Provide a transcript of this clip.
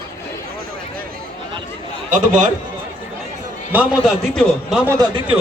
অতঃপর মাহমুদা দ্বিতীয়, মাহমুদা দ্বিতীয়।